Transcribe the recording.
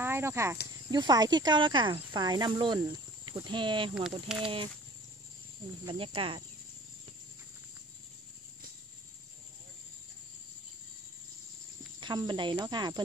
เนาะค่ะ อยู่ฝายที่เก่าแล้วค่ะ ฝายน้ำล้น กุดแห่ หัวกุดแห่ บรรยากาศ ค่ำปานใดเนาะค่ะ เพิ่น